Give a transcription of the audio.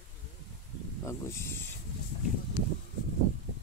Bagus.